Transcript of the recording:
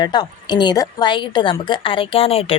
കേട്ടോ. ഇനി ഇത് വൈകിട്ട് നമുക്ക് അരയ്ക്കാനായിട്ട്.